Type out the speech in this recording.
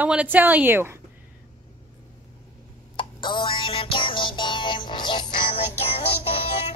I want to tell you. Oh, I'm a gummy bear. Yes, I'm a gummy bear.